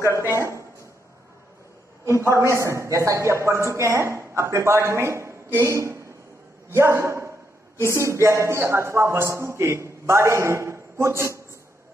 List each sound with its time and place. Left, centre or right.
0.2 s a man's voice: right
2.3 s a man's voice: right